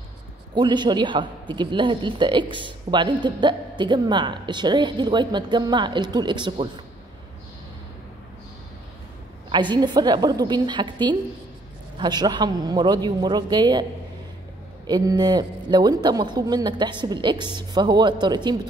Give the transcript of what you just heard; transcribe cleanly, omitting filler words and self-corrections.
كل شريحة تجيب لها delta X، وبعدين تبدأ تجمع الشرايح دي لغاية ما تجمع الطول X كله. عايزين نفرق برضو بين حاجتين هشرحها المرة دي والمرة الجاية، ان لو انت مطلوب منك تحسب ال X فهو الطريقتين.